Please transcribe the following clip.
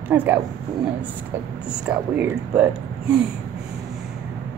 Just got weird, but.